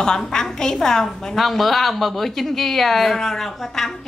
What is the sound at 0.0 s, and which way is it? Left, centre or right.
A woman's voice, centre.